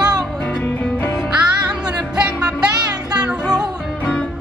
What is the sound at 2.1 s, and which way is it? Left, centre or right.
Music, centre.